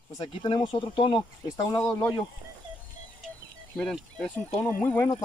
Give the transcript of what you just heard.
Pues aquí tenemos otro tono, está a un lado del hoyo. Miren, es un tono muy bueno.